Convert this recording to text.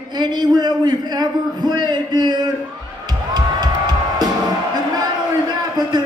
Anywhere we've ever played, dude. And not only that, but they're